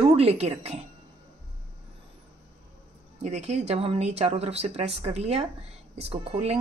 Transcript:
जरूर लेके रखें। ये देखिए, जब हमने ये चारों तरफ से प्रेस कर लिया, इसको खोल लेंगे।